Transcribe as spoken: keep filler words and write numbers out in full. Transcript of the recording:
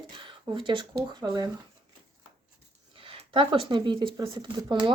В тяжку хвилину. Також не бійтесь просити допомоги.